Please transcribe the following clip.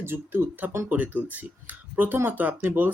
যুক্তি উত্থাপন করে তুলছি। প্রথমত আপনি।